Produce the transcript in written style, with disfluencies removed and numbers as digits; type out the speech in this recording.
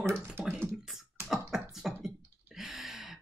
PowerPoint. Oh, that's funny.